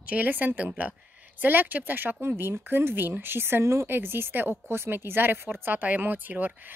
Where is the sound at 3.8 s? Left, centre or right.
Right.